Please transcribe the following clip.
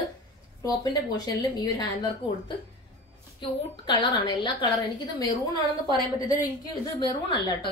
ടോപ്പിന്റെ പോർഷനിലും ഈ ഒരു ഹാൻഡ് വർക്ക് കൊടുത്ത് ക്യൂട്ട് കളറാണ്. എല്ലാ കളറും. എനിക്കിത് മെറൂൺ ആണെന്ന് പറയാൻ പറ്റും. എനിക്ക് ഇത് മെറൂൺ അല്ല കേട്ടോ.